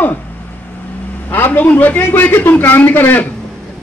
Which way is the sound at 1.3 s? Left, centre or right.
Left.